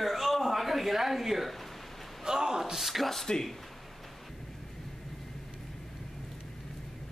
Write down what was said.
Oh, I gotta get out of here. Oh, disgusting.